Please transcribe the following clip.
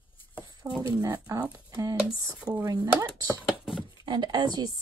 Folding that up and scoring that. And as you